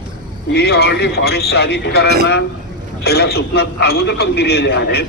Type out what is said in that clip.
मी already फॉरेस्टच्या अधिकाऱ्यांना सगळ्या सूचना अगोदर पण दिलेल्या आहेत.